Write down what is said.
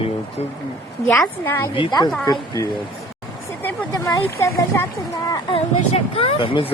Тут Я знаю, вітер давай. Капець. Сюди будемо йти лежати на лежаках. Та ми.